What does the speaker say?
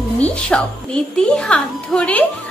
তুমি স্বপ্নেতেই হাত ধরে।